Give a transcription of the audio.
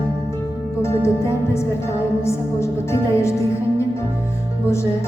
Бо ми до Тебе звертаємося, Боже, бо Ти даєш дихання, Боже.